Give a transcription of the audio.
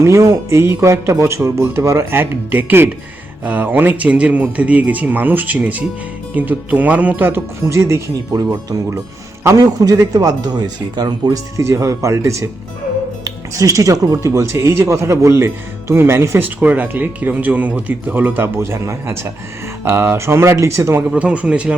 আমিও এই কয়েকটা বছর বলতে পারো এক ডেকেড অনেক চেঞ্জের মধ্যে দিয়ে গেছি, মানুষ চিনেছি, কিন্তু তোমার মতো এত খুঁজে দেখিনি পরিবর্তনগুলো। আমিও খুঁজে দেখতে বাধ্য হয়েছি, কারণ পরিস্থিতি যেভাবে পাল্টেছে। সৃষ্টি চক্রবর্তী বলছে, এই যে কথাটা বললে তুমি ম্যানিফেস্ট করে রাখলে, কীরকম যে অনুভূতি হলো তা বোঝার নয়। আচ্ছা, সম্রাট লিখছে, তোমাকে প্রথম শুনেছিলাম।